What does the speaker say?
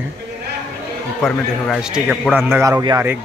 ऊपर में देखो गाइस, ठीक है, पूरा अंधकार हो गया और एक।